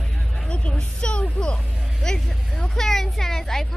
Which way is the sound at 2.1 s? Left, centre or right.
Centre.